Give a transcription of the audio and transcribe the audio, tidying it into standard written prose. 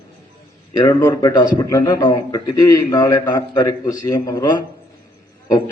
200 bed hospital ಅನ್ನ ನಾವು ಕಟ್ಟಿದ್ದೀವಿ. ಈಗ ನಾಳೆ 4 ತಾರೀಕು ಸಿಎಂ ಅವರು.